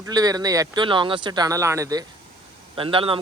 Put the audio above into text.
വരുന്ന ഏറ്റവും ലോങ്ങസ്റ്റ് ടണലാണിത്. അപ്പോൾ എന്തായാലും നമുക്ക്